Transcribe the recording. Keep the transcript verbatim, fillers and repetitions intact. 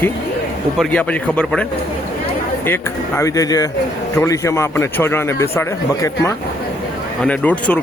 ઉપર ગયા પછી ખબર પડે. એક આવી રીતે જે ટ્રોલી છે, એમાં આપણને છ જણાને બેસાડે બકેટમાં અને દોઢસો.